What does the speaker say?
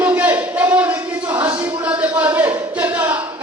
মুখে এমন কিছু হাসি ফোটাতে পারবো যেটা।